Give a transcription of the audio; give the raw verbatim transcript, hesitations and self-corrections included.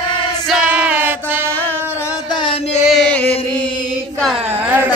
से दर्द मेरी।